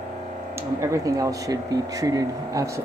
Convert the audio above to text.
Everything else should be treated absolutely.